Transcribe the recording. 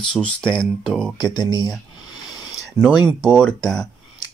Sustento que tenía. No importa.